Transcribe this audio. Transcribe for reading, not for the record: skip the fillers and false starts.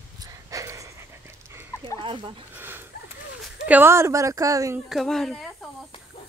Qué bárbaro. Qué bárbaro, Kevin, qué bárbaro. Eso, vos.